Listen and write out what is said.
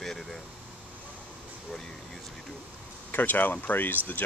Better than what you usually do. Coach Allen praised the